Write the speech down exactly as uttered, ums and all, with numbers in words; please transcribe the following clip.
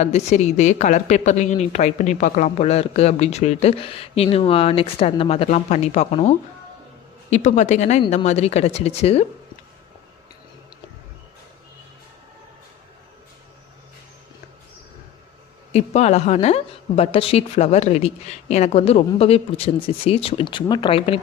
வந்து சரி இதே கலர் பேப்பர்லேயும் நீ ட்ரை பண்ணி பார்க்கலாம் போல் இருக்குது அப்படின்னு சொல்லிட்டு இன்னும் நெக்ஸ்ட் அந்த மாதிரிலாம் பண்ணி பார்க்கணும். இப்போ பார்த்திங்கன்னா இந்த மாதிரி கிடச்சிடுச்சு. இப்போ அழகான butter sheet flower ready. எனக்கு வந்து ரொம்பவே பிடிச்சிருந்துச்சி. சும்மா ட்ரை பண்ணி.